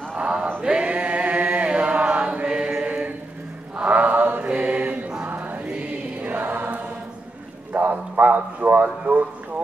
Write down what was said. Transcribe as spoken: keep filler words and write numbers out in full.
Ave, Ave, Ave Maria. Dal maggio all'ottobre.